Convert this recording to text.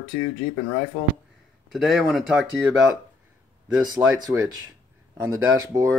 II Jeep and Rifle. Today I want to talk to you about this light switch on the dashboard.